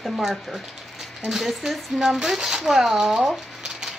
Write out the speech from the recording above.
The marker. And this is number 12.